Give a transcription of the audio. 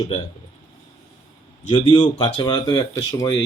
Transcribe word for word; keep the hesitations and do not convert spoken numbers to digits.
টাকা করে। যদিও কাঁচরাপাড়াতেও একটা সময়।